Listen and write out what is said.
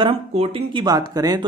अगर हम कोटिंग की बात करें तो